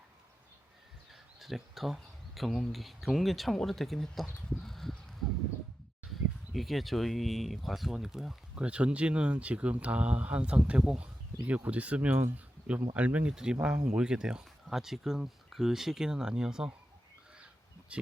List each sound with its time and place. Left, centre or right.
1.4 s speech: centre
6.1 s speech: centre
8.5 s speech: centre